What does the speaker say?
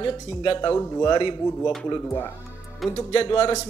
Hingga tahun 2022. Untuk jadwal resmi.